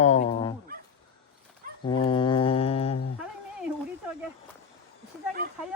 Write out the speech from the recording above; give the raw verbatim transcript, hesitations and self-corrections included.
어. 사장님, 우리 저기 시장에.